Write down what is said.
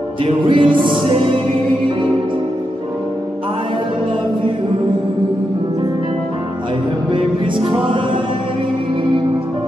They really say I love you. I have babies cry.